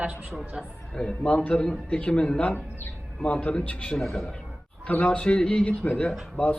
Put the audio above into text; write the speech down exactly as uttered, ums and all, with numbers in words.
Paylaşmış olacağız. Evet, mantarın ekiminden mantarın çıkışına kadar. Tabii her şey iyi gitmedi. Bazı